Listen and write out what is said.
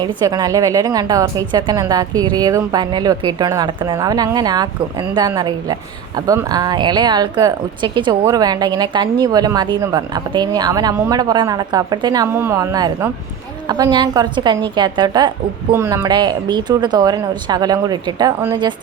മേടിച്ചേക്കണം, അല്ലേ വല്ലവരും കണ്ടാൽ ഓർക്കും ഈ ചെറുക്കൻ എന്താ കീറിയതും പന്നലും ഒക്കെ ഇട്ടുകൊണ്ട് നടക്കുന്നതെന്ന്. അവൻ അങ്ങനെ ആക്കും, എന്താണെന്നറിയില്ല. അപ്പം ഇളയ ആൾക്ക് ഉച്ചയ്ക്ക് ചോറ് വേണ്ട, ഇങ്ങനെ കഞ്ഞി പോലെ മതിയെന്നും പറഞ്ഞു. അപ്പോഴത്തേന് അവൻ അമ്മൂമ്മയുടെ പുറകെ നടക്കുക. അപ്പോഴത്തേന് അമ്മൂമ്മ വന്നായിരുന്നു. അപ്പം ഞാൻ കുറച്ച് കഞ്ഞിക്കകത്തോട്ട് ഉപ്പും നമ്മുടെ ബീട്രൂട്ട് തോരൻ ഒരു ശകലം കൂടി ഇട്ടിട്ട് ഒന്ന് ജസ്റ്റ്.